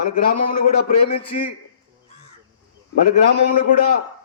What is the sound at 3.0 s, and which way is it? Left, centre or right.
Speech, left.